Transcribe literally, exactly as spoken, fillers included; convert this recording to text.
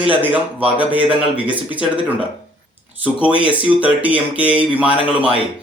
ിലധികം വകഭേദങ്ങൾ വികസിപ്പിച്ചെടുത്തിട്ടുണ്ട്. Sukhoi S U thirty M K I വിമാനങ്ങളുമായി.